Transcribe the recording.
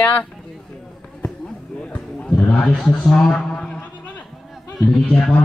राजेश का शॉट, लेकिन जयपाल।